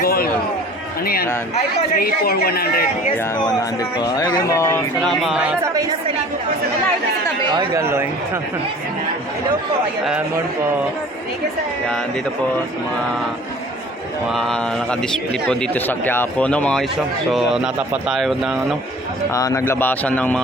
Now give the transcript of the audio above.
Gold. Ano yan? Yan. 3 for 100. Yan, 100 po. Ay, mo. Salamat. Sabay na sa ligo po sa Ay, galing. Hello po. Ayan. Ayan, morning po. Thank you, sir. Yan, dito po sa mga naka-display po dito sa Quiapo, no, mga iso. So, natapat tayo ng ano, naglabasan ng mga